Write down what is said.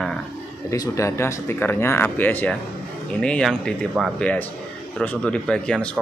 Jadi sudah ada stikernya ABS ya. Ini yang di tipe ABS. Terus untuk di bagian skok